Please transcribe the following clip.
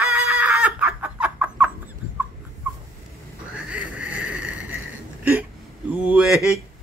Wek.